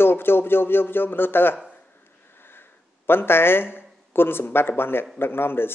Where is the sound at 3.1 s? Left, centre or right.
Left.